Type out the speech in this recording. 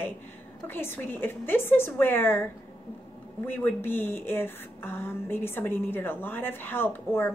Okay, sweetie, if this is where we would be if maybe somebody needed a lot of help, or